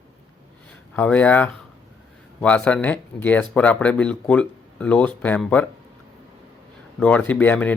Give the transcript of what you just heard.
હવે આ વાસણને ગેસ પર આપણે બિલકુલ લો ફ્લેમ પર 1.5થી 2 મિનિટ.